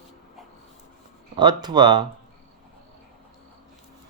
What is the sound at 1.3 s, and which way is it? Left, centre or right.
Speech, centre.